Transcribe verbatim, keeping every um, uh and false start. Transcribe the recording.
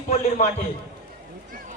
পল্লীর মাঠে।